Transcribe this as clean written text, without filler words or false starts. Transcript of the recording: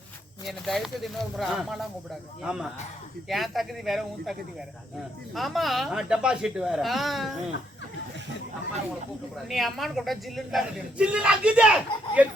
நீ என்ன தயவு செய்து இன்னொரு முறை அம்மாலாம் கூப்பிடாத. ஆமா. என் தகுதி வேற, உன் தகுதி வேற. ஆமா. டெபாசிட் வேற. ஆ. நீ அம்மான்னு கூப்பிட்டா ஜில்லுன்னு தான் இருக்குது. சில்லு ஆக்குது. என்.